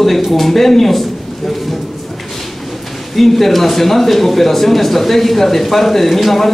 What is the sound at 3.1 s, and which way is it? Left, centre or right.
Speech, centre.